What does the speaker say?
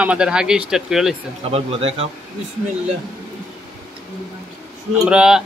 আমাদের আগে স্টার্ট করে লইছে। খাবারগুলো দেখাও। বিসমিল্লাহ। আমরা।